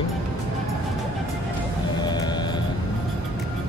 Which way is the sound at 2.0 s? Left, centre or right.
Centre.